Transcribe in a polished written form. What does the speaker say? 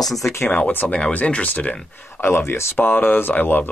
Since they came out with something I was interested in. I love the Espadas, I love the